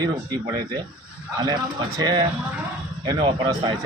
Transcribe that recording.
રોકવી પડે છે અને પછી એનો વપરાશ થાય છે.